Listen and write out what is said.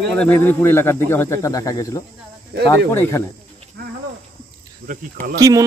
আমাদের মেদিনীপুর এলাকার দিকে হয়তো একটা দেখা গেছিলো, তারপর এখানে। কি মনে।